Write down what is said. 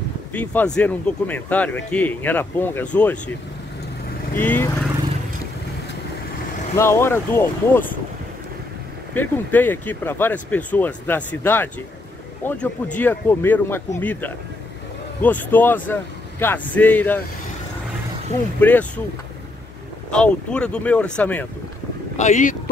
Vim fazer um documentário aqui em Arapongas hoje e na hora do almoço perguntei aqui para várias pessoas da cidade onde eu podia comer uma comida gostosa, caseira, com um preço à altura do meu orçamento. Aí